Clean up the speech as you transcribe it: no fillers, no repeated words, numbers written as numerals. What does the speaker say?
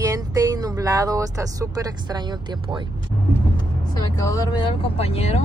Y nublado, está súper extraño el tiempo hoy. Se me quedó dormido el compañero.